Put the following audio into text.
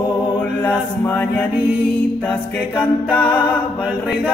Las mañanitas que cantaba el rey.